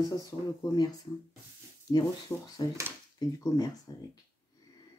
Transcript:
Ça sur le commerce, hein. Les ressources, je fais du commerce avec.